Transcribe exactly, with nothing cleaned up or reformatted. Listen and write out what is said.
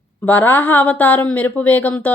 వరాహ అవతారం మెరుపు వేగంతో.